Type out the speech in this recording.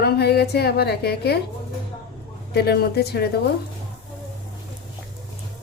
গরম হয়ে গেছে, আবার একে একে তেলের মধ্যে ছেড়ে দেবো।